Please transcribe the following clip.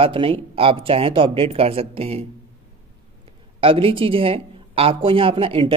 बात नहीं, आप चाहें तो अपडेट कर सकते हैं। अगली चीज़ है, आपको यहाँ अपना इंटर।